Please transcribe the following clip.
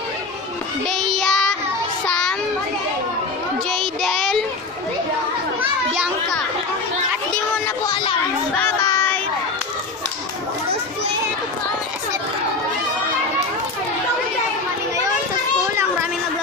Bea, Sam, Jadel, Bianca. At di mo na po alam. Bye-bye! Tapos po, ito po ang SM. Kami ngayon sa school, ang raming.